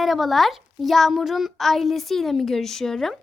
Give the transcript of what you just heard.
Merhabalar. Yağmur'un ailesiyle mi görüşüyorum?